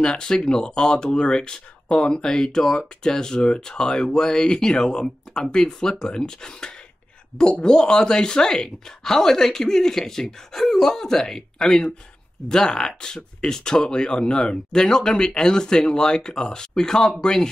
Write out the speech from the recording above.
That signal are the lyrics on a dark desert highway. You know, I'm being flippant. But what are they saying? How are they communicating? Who are they? I mean, that is totally unknown. They're not going to be anything like us. We can't bring